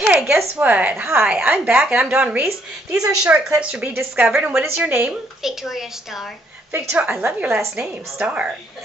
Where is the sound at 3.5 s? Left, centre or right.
Centre.